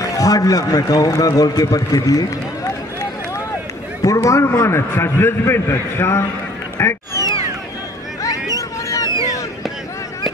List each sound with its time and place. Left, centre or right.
0.1 s a man's voice: left
4.0 s a man's voice: left
8.2 s a sound: left